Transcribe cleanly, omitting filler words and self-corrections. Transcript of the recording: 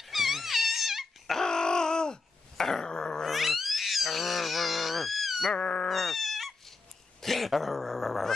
Ah!